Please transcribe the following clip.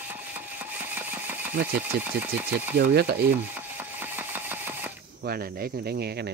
Nó xịt xịt xịt xịt xịt vô rất là im. Qua này để nghe cái này.